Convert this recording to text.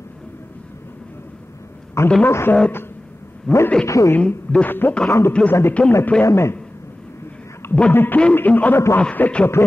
And the Lord said, when they came, they spoke around the place and they came like prayer men. But they came in order to affect your prayer.